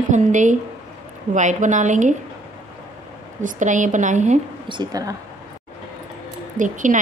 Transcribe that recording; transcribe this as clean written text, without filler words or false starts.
फंदे वाइट बना लेंगे, जिस तरह ये बनाए हैं इसी तरह। देखिए।